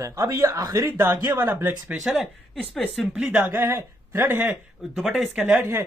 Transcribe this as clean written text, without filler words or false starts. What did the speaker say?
अब ये आखिरी धागे वाला ब्लैक स्पेशल है, इस पे सिंपली धागा है, थ्रेड है, दुपट्टा इसका लाइट है।